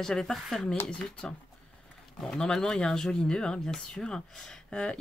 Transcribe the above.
J'avais pas refermé, zut. Bon, normalement, il y a un joli nœud, hein, bien sûr.